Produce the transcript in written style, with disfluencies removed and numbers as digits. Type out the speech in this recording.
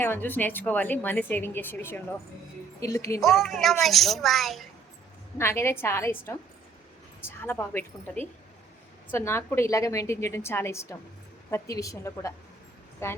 ఏమైనా చూసి నేర్చుకోవాలి మనీ సేవింగ్ చేసే విషయంలో, ఇల్లు క్లీన్గా పెట్టుకునే విషయంలో. నాకైతే చాలా ఇష్టం, చాలా బాగా పెట్టుకుంటుంది. సో నాకు కూడా ఇలాగే మెయింటైన్ చేయడం చాలా ఇష్టం ప్రతి విషయంలో కూడా. కానీ.